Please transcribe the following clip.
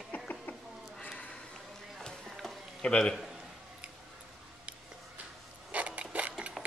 Here, baby.